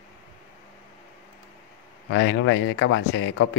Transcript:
Đây, lúc này các bạn sẽ copy.